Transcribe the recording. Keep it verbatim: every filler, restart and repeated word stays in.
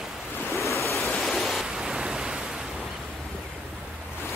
(no speech)